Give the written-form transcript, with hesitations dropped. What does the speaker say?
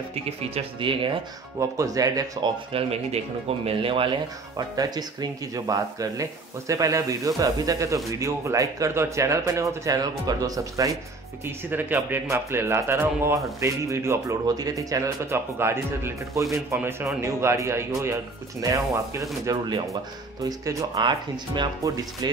के फीचर्स दिए गए हैं वो आपको ZX optional में ही देखने को मिलने वाले हैं। और टच स्क्रीन की जो बात कर ले उससे पहले वीडियो पे अभी तक है तो वीडियो को लाइक कर दो और चैनल पर नहीं हो तो चैनल को कर दो सब्सक्राइब, क्योंकि इसी तरह के अपडेट मैं आपके लिए लाता रहूँगा और daily video upload होती रहती है चैनल पर। तो आपको गाड़ी से रिलेटेड कोई भी इन्फॉर्मेशन और न्यू गाड़ी आई हो या कुछ नया हो आपके लिए तो मैं जरूर ले आऊँगा। तो इसके जो 8 इंच में आपको डिस्प्ले।